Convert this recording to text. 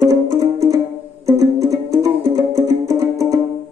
(no speech)